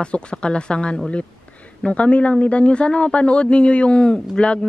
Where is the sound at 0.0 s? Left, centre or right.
Left.